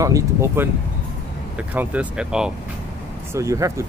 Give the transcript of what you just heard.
Not need to open the counters at all. So you have to